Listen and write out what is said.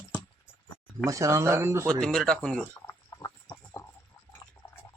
मसाला लागेल दुसरं. कोथिंबीर टाकून घेऊ.